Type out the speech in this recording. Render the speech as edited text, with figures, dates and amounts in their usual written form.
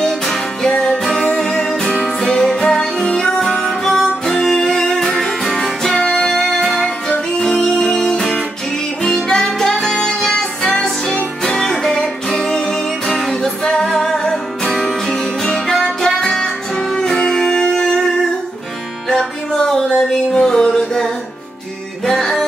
やるせないよ僕。 Gently 君だから優しくできるのさ。君だから Love you more, love you more than tonight.